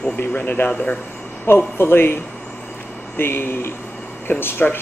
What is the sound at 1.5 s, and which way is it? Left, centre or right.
Speech, left.